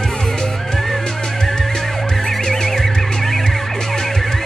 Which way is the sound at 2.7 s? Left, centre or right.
Centre.